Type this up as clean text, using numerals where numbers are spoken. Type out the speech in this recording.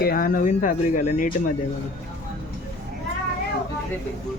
हा नवीन फॅब्रिक आला नेटमध्ये बघा.